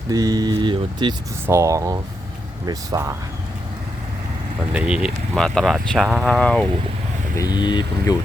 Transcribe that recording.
ดีวันที่ 12 เมษา วันนี้มาตลาดเช้า วันนี้ผมอยู่